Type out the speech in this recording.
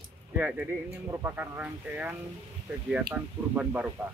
Ya, jadi ini merupakan rangkaian kegiatan Kurban Barokah.